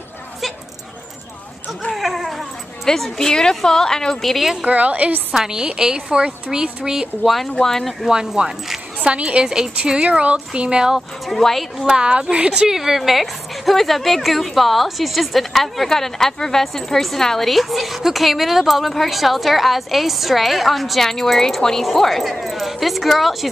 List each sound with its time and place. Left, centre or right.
1.9 s cat: centre
2.9 s a woman's voice: centre
4.2 s a woman's voice: centre
4.6 s a woman's voice: right
5.3 s a woman's voice: centre
7.2 s a woman's voice: centre
8.1 s a woman's voice: centre
9.0 s a woman's voice: right
10.0 s a woman's voice: right
10.3 s a woman's voice: right
11.2 s a woman's voice: centre
11.9 s a woman's voice: right
12.5 s a woman's voice: centre